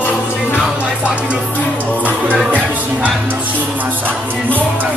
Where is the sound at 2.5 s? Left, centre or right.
Right.